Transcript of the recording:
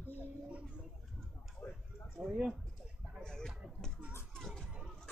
How are you?